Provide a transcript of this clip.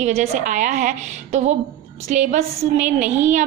वजह से आया है, तो वो सिलेबस में नहीं।